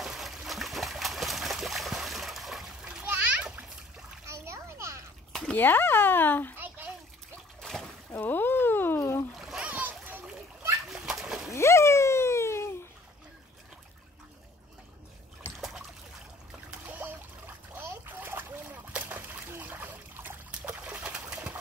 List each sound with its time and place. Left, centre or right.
0.0 s a sound: centre
3.0 s splash: right
4.3 s splash: right
5.5 s speech: left
6.5 s a sound: right
7.6 s splash: centre
8.1 s a sound: left
9.6 s splash: right
10.9 s splash: centre
11.5 s a sound: left
17.7 s splash: right
19.1 s trickle: right
20.8 s pigeon: centre